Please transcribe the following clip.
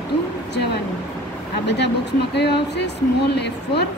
જવાનું. આ બધા બોક્સમાં કયો આવશે? Small F for.